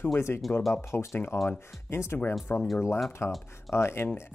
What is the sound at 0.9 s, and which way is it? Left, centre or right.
Speech, left.